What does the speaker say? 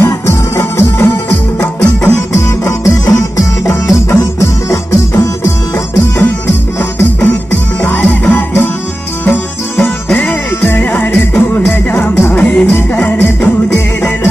तैयार तू है जा भाई कर तू देर।